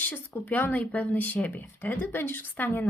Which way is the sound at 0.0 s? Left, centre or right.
Left.